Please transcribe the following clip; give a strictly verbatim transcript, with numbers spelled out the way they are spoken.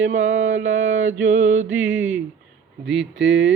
মালা যদি দিতে।